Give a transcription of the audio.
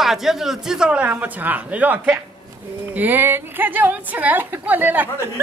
大姐这是几早了还没吃，来让看。哎，你看见我们吃完了，过来了。